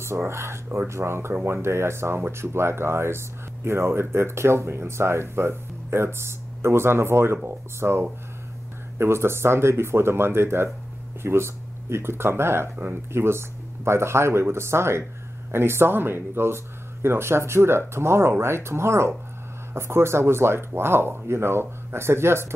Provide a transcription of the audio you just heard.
Or drunk, or one day I saw him with two black eyes. You know, it killed me inside, but it was unavoidable. So it was the Sunday before the Monday that he could come back, and he was by the highway with a sign, and he saw me and he goes, you know, Chef Joudeh, tomorrow, right? Tomorrow. Of course I was like, wow, you know. I said, yes.